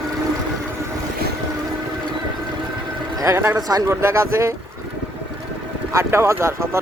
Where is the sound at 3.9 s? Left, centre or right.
Right.